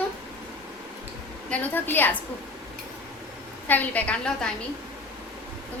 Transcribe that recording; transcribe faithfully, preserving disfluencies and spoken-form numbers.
ज्ञानू थकली आज खूप. Family pack आणला होता आम्ही. तुम्ही.